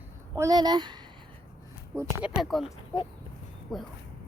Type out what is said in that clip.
오늘은 뭐 채집할 건, 어? 뭐야?